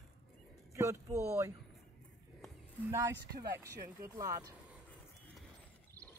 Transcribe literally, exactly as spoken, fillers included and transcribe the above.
Good boy. Nice correction, good lad.